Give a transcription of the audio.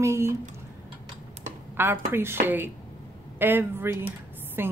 Me, I appreciate every single